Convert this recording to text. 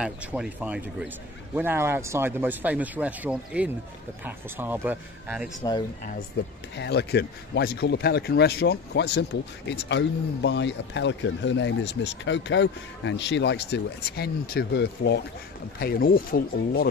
About 25 degrees. We're now outside the most famous restaurant in the Paphos Harbour, and it's known as the Pelican. Why is it called the Pelican Restaurant? Quite simple. It's owned by a pelican. Her name is Miss Coco, and she likes to attend to her flock and pay an awful lot of